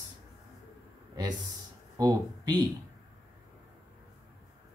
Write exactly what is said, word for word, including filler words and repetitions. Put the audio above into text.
S O P.